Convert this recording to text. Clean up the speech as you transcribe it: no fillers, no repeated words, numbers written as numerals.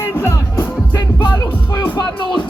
Ten paluch swoją panną od.